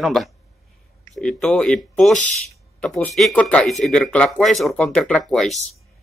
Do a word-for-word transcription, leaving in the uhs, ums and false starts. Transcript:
Ano ba? So, ito, i-push. Tapos ikot ka. It's either clockwise or counterclockwise.